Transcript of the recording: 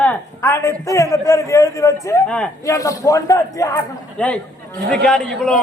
அனைத்து எங்க பேருக்கு எழுதி வச்சு என்ன பொண்டாட்டி ஆக்கணும். ஏய், இதுக்காடி இவ்வளவு.